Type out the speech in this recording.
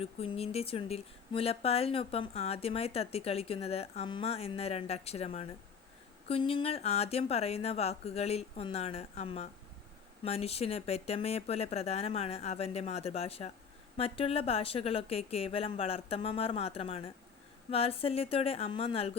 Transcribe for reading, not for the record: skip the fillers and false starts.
കുഞ്ഞിന്റെ ചുണ്ടിൽ മുലപ്പാലിനൊപ്പം ആദ്യമായി തത്തിക്കളിക്കുന്നത് അമ്മ എന്ന രണ്ടക്ഷരമാണ്. കുഞ്ഞുങ്ങൾ ആദ്യം പറയുന്ന വാക്കുകളിൽ ഒന്നാണ് അമ്മ. മനുഷ്യന് പെറ്റമ്മയെപ്പോലെ പ്രധാനമാണ് അവന്റെ മാതൃഭാഷ. മറ്റുള്ള ഭാഷകളൊക്കെ കേവലം വളർത്തമ്മമാർ മാത്രമാണ്. വാത്സല്യത്തോടെ അമ്മ നൽകുന്ന.